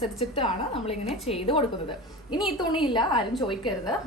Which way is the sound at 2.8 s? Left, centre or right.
Centre.